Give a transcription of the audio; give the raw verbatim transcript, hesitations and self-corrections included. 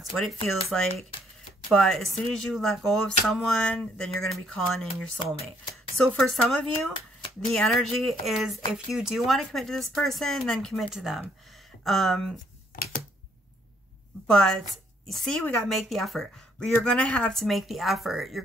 That's what it feels like. But as soon as you let go of someone, then you're gonna be calling in your soulmate. So for some of you, the energy is if you do wanna commit to this person, then commit to them. Um, but see, we got to make the effort. But you're gonna have to make the effort. You're